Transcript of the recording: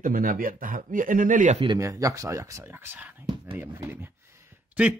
Sitten mennään vielä tähän, ennen neljä filmiä, jaksaa, jaksaa, jaksaa. Niin, neljä filmiä. Sitten.